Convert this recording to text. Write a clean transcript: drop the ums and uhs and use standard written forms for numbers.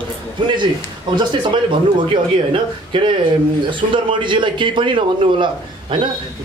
पुण्यजी, अब जस्तै तपाईँले भन्नुभयो कि अघि होइन, के अरे सुन्दरमणिजीलाई केही पनि नभन्नु होला होइन।